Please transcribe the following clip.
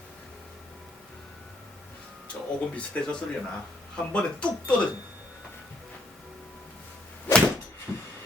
조금 비슷해졌으려나 한 번에 뚝 떨어집니다.